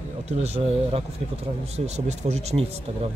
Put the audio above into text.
O tyle, że Raków nie potrafił sobie stworzyć nic. Ta gra w